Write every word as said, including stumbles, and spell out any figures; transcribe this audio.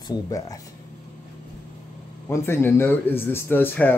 Full bath. One thing to note is this does have